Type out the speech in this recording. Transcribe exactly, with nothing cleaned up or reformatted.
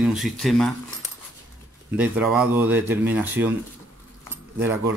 Un sistema de trabado de terminación de la correa.